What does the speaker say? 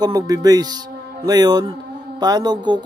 Magbe-base. Ngayon, paano ko